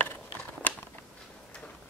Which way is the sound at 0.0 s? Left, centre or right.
Left.